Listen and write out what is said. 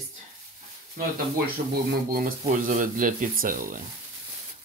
Но это больше мы будем использовать для пиццеллы.